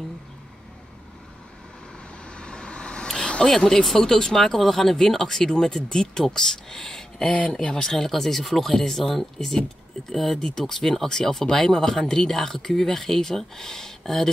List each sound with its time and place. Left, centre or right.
2.2 s vehicle: left
3.2 s a sound: left
3.4 s speech: centre
7.2 s speech: left
7.7 s speech: centre